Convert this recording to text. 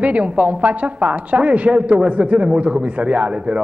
Vedi un po' un faccia a faccia. Poi hai scelto una situazione molto commissariale, però.